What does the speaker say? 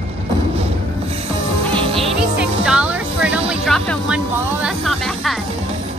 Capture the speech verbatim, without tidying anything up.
Hey, eighty-six dollars for it only dropping one ball. That's not bad.